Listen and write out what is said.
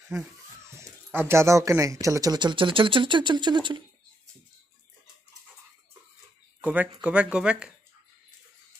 अब ज़्यादा ओके नहीं। चलो चलो चलो चलो चलो चलो चलो चलो चलो चलो, go back go back go back.